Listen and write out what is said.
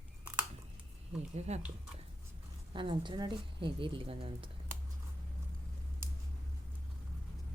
ಹೀಗೆ ಹಾಕಬೇಕು. ಆನಂತರ ನೋಡಿ, ಹೀಗೆ ಇಲ್ಲಿ ಒಂದೊಂದು.